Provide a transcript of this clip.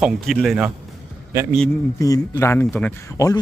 ของกินเลยเนาะ เนี่ยมีร้านหนึ่งตรงนั้น อ๋อรู้